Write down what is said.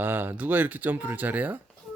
누가 이렇게 점프를 잘해요?